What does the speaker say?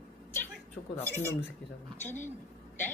쪼꼬 나쁜 놈 새끼 저거. 저는.